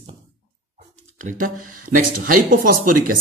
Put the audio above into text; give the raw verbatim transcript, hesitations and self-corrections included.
ಕರೆಕ್ಟಾ? Next, hypophosphoric.